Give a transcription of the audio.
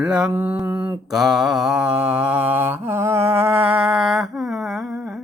ลังกา